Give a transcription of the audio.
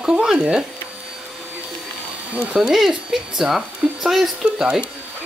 Opakowanie? No to nie jest pizza. Pizza jest tutaj.